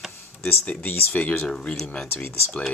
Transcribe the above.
These figures are really meant to be displayed.